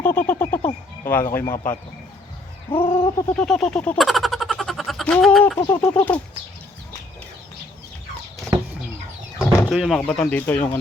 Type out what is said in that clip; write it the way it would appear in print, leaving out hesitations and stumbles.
Tawagan ko yung mga pato. So yung mga kabatang dito yung